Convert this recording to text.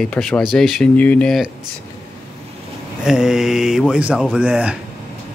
A pressurization unit. A, what is that over there?